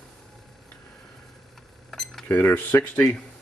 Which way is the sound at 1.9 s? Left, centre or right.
Centre.